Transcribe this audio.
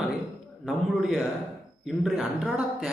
நம்மளுடைய இன்றைய அன்றாட.